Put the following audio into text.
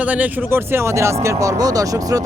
জানিয়ে শুরু করছি আমাদের আজকের পর্ব। দর্শক শ্রোতা।